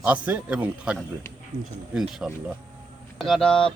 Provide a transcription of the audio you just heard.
আছে এবং থাকবে ইনশাল্লাহ। টাকাটা।